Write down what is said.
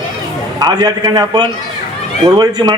आज या ठिकाणी आपण उर्वरित जी मराठा.